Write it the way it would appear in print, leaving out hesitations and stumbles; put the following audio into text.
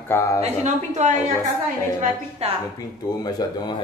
Casa. A gente não pintou aí a casa ainda, a gente vai pintar. Não pintou, mas já deu uma